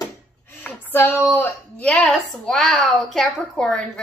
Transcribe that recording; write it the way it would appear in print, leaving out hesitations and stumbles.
So, yes, wow, Capricorn,